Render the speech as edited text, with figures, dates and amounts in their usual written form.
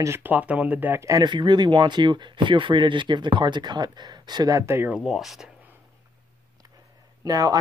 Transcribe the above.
And just plop them on the deck. And if you really want to, feel free to just give the cards a cut so that they are lost. Now, I